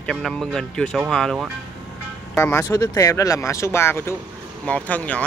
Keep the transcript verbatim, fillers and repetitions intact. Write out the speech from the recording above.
trăm năm mươi nghìn chưa sổ hoa luôn á. Và mã số tiếp theo đó là mã số ba cô chú. Một thân nhỏ.